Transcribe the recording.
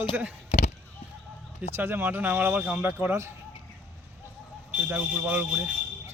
বলতে ইচ্ছা আছে মাঠে নামার, আবার কাম ব্যাক করার। তো দেখ উপর পাড়ার উপরে।